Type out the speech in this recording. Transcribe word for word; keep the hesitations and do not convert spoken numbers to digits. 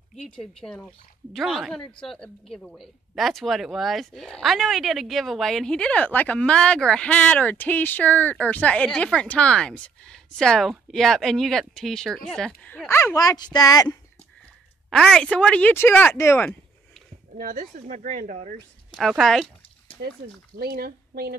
YouTube channels. Drawing. five hundred sub giveaway. That's what it was. Yeah. I know he did a giveaway, and he did a like a mug or a hat or a T-shirt or something at Yeah. different times. So, yep, and you got the T-shirt and Yep, stuff. Yep. I watched that. All right, so what are you two out doing? Now, this is my granddaughter's. Okay. This is Lena. Lena.